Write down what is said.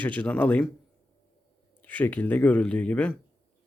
Açıdan alayım. Şu şekilde görüldüğü gibi.